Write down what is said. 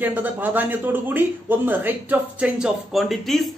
പ്രാധാന്യത്തോടു കൂടി. ഒന്ന്, rate of change of quantities.